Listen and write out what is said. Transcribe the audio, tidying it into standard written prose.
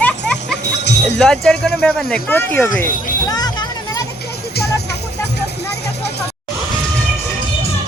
লজ্জার কোনো ব্যাপার নেই, করতে হবে। আমরা মেলা দেখতে এসেছি, চলো ঠাকুর দেখবো, সিনারি দেখবো সব।